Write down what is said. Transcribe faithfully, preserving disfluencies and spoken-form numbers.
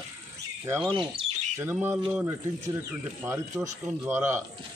కేవలం సినిమాల్లో నటించినటువంటి పారితోషికం ద్వారా.